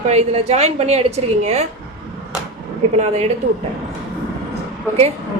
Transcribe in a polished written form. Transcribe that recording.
இப்போ இதில் ஜாயின் பண்ணி அடிச்சிருக்கீங்க. இப்போ நான் அதை எடுத்து விட்டேன். ஓகே.